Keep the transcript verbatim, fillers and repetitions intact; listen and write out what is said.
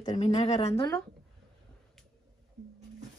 Terminé agarrándolo.